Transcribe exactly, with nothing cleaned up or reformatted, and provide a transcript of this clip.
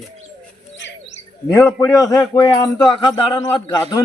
મેળ પડ્યો છે કોઈ. આમ તો આખા દાડાનો આજ ગાધો.